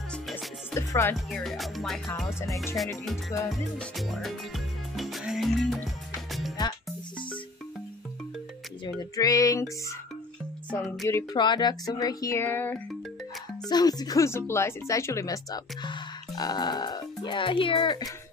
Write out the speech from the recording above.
Yes, this is the front area of my house, and I turned it into a little store. And yeah, these are the drinks, some beauty products over here, some school supplies. It's actually messed up. Yeah, here.